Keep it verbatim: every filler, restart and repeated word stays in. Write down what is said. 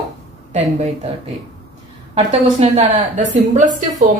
Ten by thirty. അടുത്ത question എന്താണ്? The simplest form.